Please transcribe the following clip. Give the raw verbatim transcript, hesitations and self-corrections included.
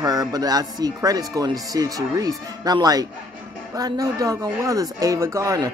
Her, but I see credits going to Cyd Charisse, and I'm like, but I know doggone well it's Ava Gardner.